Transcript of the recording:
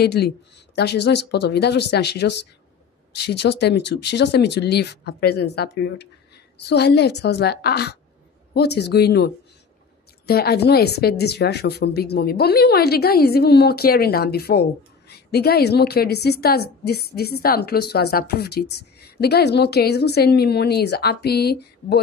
Immediately that she's not in support of it. That's what she said. She just tell me to leave her presence that period. So I left. I was like, ah, what is going on? That I did not expect this reaction from Big Mommy. But meanwhile, the guy is even more caring than before. The guy is more caring. The sister I'm close to has approved it. The guy is more caring. He's even sending me money. He's happy. But